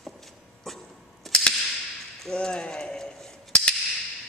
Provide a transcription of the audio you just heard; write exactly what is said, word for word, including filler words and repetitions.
Good.